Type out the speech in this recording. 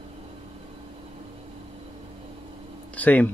Same.